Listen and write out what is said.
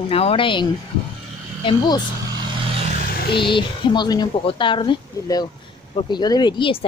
Una hora en bus. Y hemos venido un poco tarde y luego, porque yo debería estar.